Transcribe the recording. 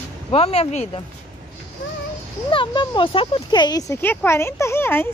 Vamos, minha vida? Não, meu amor, sabe quanto que é isso aqui? É R$ 40.